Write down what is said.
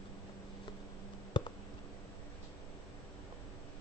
(no speech)